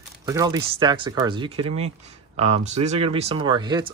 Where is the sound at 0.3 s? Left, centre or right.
Centre.